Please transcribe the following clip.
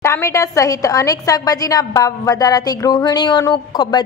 ટામેટા સહિત અનેક શાકભાજીના ભાવ વધારાથી ગૃહિણીઓનું.